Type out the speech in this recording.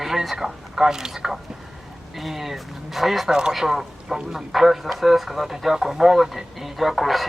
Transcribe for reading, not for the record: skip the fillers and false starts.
Дзержинська, Кам'янська. І, звісно, хочу, ну, перш за все сказати дякую молоді і дякую всім.